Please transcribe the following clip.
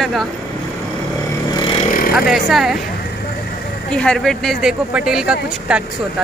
लगा। अब ऐसा है कि हर वेडनेसडे को पटेल का कुछ टैक्स होता।